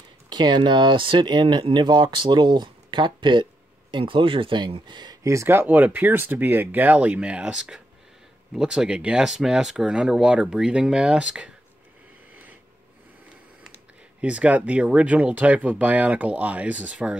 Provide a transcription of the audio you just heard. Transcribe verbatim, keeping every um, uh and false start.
can uh, sit in Nivawk's little cockpit enclosure thing. He's got what appears to be a galley mask. It looks like a gas mask or an underwater breathing mask. He's got the original type of Bionicle eyes, as far